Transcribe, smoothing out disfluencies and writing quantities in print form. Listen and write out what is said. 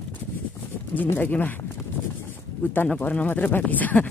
जिन्दगीमा उत्तानो पर्न मात्रै बाँकी छ।